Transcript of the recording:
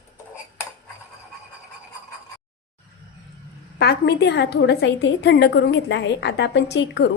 पाक मी ते हा थोडासा इथे थंड करून घेतला आहे. आता आपण चेक करू.